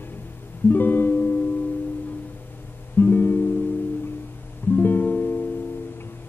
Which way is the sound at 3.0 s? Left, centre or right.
Left.